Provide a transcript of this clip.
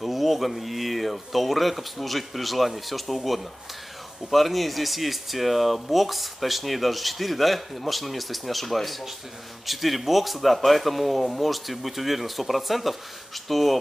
Логан, и Туарег обслужить при желании, все что угодно. У парней здесь есть бокс, точнее даже 4, да, машина места, если не ошибаюсь. 4 бокса, да, поэтому можете быть уверены 100%, что